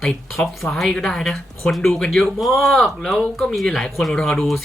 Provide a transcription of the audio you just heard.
ติด top 5 ก็ได้นะ คนดูกันเยอะมาก แล้วก็มีหลายคนรอดู